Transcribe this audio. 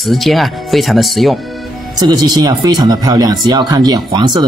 时间啊，非常的实用。这个机芯啊，非常的漂亮，只要看见黄色的。